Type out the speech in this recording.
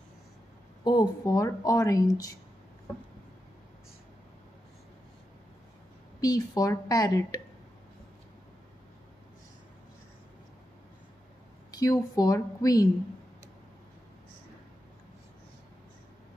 O for orange. P for parrot. Q for queen.